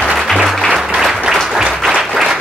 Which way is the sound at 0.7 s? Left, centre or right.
Centre.